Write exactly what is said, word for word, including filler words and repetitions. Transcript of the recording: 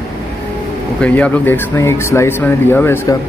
Okay, ये आप लोग देख सकते हैं एक स्लाइस मैंने लिया हुआ है इसका।